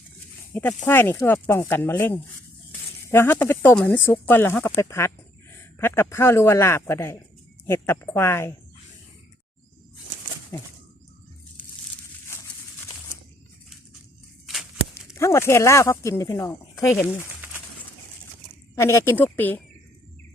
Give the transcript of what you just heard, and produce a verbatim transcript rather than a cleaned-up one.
เห็ดตับควายนี่คือว่าป้องกันมะเร็ง เดี๋ยวเราต้องไปต้มให้มันสุกก่อนแล้วเราก็ไปผัด ผัดกับข้าวหรือว่าลาบก็ได้ เห็ดตับควาย นี่ ทั้งประเทศลาวเขากินนี่พี่น้อง เคยเห็นอยู่ อันนี้ก็กินทุกปี